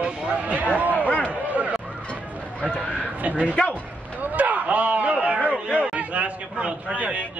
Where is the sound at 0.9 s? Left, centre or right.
Left.